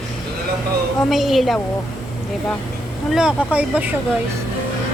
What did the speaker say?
Ito na lang pa oh. Oh, may ilaw oh. Diba? Wala, kakaiba siya, guys.